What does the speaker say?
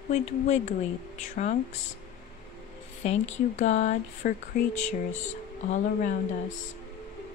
with wiggly trunks. Thank you, God, for creatures all around us.